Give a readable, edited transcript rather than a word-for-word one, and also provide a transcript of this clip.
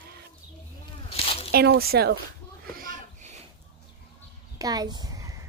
And also, guys,